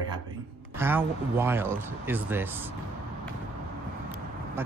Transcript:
Happy. How wild is this? Like,